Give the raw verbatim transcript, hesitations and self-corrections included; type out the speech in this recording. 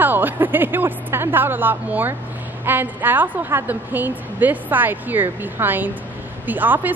It would stand out a lot more. And I also had them paint this side here behind the office.